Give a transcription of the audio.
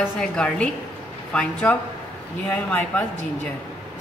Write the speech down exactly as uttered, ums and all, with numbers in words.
है garlic fine chop, ये है हमारे पास जिंजर।